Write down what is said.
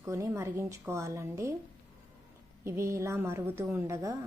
కొని మరిగించుకోవాలండి. ఇవి ఇలా మరుగుతూ ఉండగా.